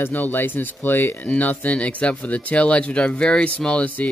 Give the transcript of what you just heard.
Has no license plate, nothing except for the taillights, which are very small to see.